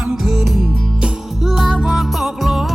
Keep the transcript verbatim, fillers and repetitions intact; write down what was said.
ขึ้น แล้วพอตกลง